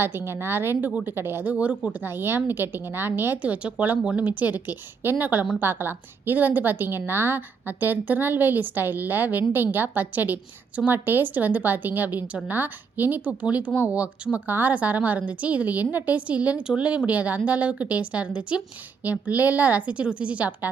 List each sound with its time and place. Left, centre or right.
0.0 s a woman's voice: right
0.9 s a woman's voice: centre
1.1 s a woman's voice: right